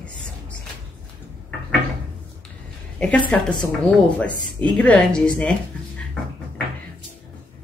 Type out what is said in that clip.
É que as cartas são novas e grandes, né?